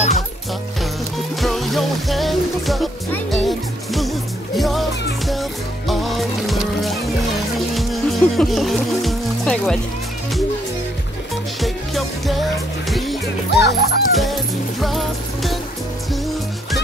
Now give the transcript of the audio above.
Throw your hands up and move yourself all around. Meg vagy. Shake your derriere, then drop it to the